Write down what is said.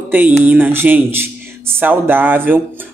Proteína, gente, saudável.